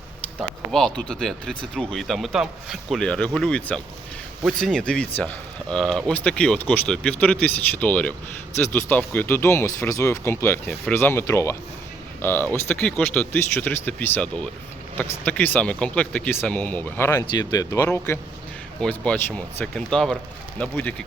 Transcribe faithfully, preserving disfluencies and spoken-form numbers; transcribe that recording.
Так, вал тут іде тридцять другий і там, і там. Колія регулюється. По ціні, дивіться, е, ось такий от коштує півтори тисячі доларів. Це з доставкою додому, з фрезою в комплекті, фреза метрова. Е, Ось такий коштує тисячу триста п'ятдесят доларів. Так, такий самий комплект, такі самі умови. Гарантія йде два роки. Ось бачимо, це Кентавр. На будь-який.